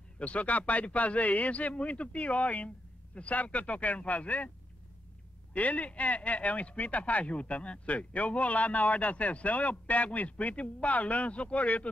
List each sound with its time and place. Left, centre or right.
0.2 s speech: left
5.5 s speech: left